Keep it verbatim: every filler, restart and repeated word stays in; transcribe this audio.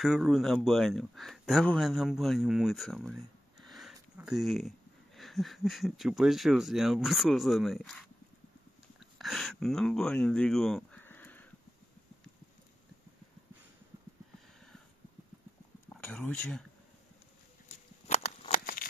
Шуруй на баню. Давай на баню мыться, блядь. Ты. Чупа-чупс не обсосанный. На баню бегом. Короче.